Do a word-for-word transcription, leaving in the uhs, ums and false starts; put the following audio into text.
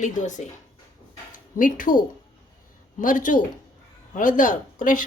લીધો છે, મીઠું, મરચું, હળદર ક્રશ.